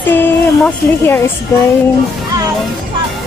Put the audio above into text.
See, mostly here is green.